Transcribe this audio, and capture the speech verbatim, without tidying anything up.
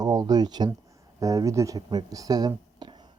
Olduğu için e, video çekmek istedim.